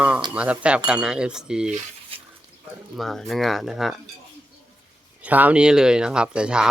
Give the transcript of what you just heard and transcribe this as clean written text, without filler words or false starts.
มาแซ่บๆกันนะ FC มาในงานนะฮะ เช้านี้เลยนะครับ แต่เช้า